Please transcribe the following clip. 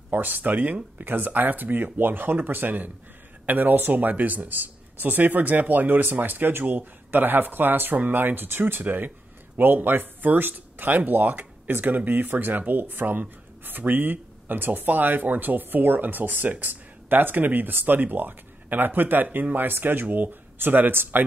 are studying, because I have to be 100% in, and then also my business. So say, for example, I notice in my schedule that I have class from 9 to 2 today. Well, my first time block is going to be, for example, from 3 until 5 or until 4 until 6. That's going to be the study block. And I put that in my schedule so that I